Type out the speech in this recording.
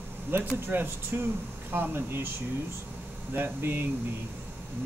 Let's address two common issues, that being the